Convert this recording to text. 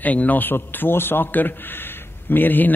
Ägna oss åt två saker. Mer hinner.